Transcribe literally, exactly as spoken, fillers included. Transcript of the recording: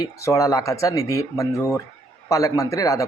सोळा लाखाचा निधी मंजूर. पालकमंत्री राधा.